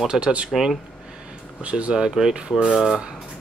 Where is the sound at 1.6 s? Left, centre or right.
Right.